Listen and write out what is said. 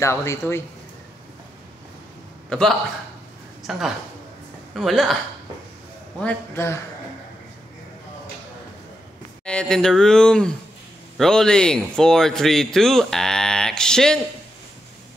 Ako dito eh. Taba! Saan ka? Ano, wala? What the? In the room. Rolling. 4, 3, 2, action!